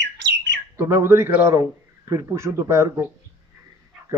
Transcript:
तो मैं उधर ही खड़ा रहा हूँ। फिर पूछूं दोपहर को।